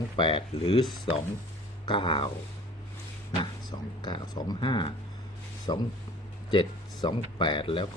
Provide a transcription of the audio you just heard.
28 หรือ 29นะ29 25 27 28 แล้ว